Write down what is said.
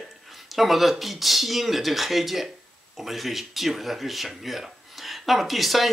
那么在第七音的这个黑键，我们就可以基本上可以省略了。那么第三。